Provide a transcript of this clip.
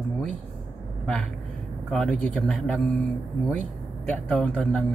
មួយបាទក៏ដូចជាចំណេះដឹងមួយតាក់ទងទៅនឹង។